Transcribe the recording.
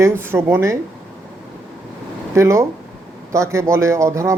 কেউ শ্রবণে পেল, তাকে বলে অধরা।